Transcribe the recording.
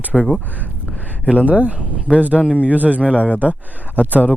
ಬೇಕು, ಇಲ್ಲಾಂದರೆ based on ನಿಮ್ಮ ಯೂಸೇಜ್ ಮೇಲೆ ಆಗುತ್ತೆ 10,000.